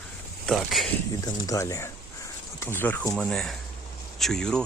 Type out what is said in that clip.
Так, йдемо далі. А там зверху у мене чуюро.